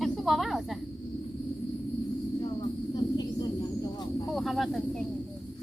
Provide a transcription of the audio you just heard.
คือบ่ว่าจ้ะ เจ้าว่าต้นเข่งต้นหยังเจ้าว่า คู่คำว่าต้นเข่งอยู่